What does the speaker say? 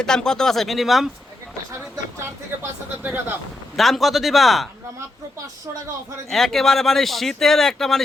দাম কত আছে মিনিমাম? এক একটা শাড়ির দাম 4 থেকে 5 হাজার টাকা দাম। দাম কত দিবা? আমরা মাত্র 500 টাকা অফারে। একেবারে মানে শীতের একটা মানে।